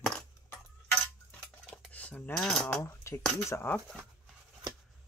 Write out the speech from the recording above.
So now, take these off.